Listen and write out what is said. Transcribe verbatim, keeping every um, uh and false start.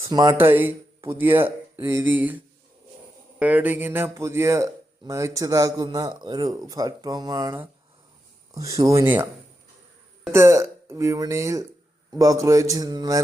സ്മാർട്ടായി പുതിയ രീതിയിൽ ട്രേഡിങ്ങിനെ പുതിയ മികച്ചതാക്കുന്ന ഒരു പ്ലാറ്റ്ഫോമാണ് ശൂന്യ. ഇന്നത്തെ വിപണിയിൽ ബ്രോക്കറേജ്.